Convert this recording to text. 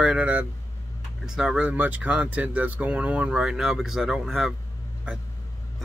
It's not really much content that's going on right now because I don't have, I